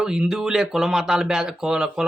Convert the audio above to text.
హిందువులే కుల మతాల కుల.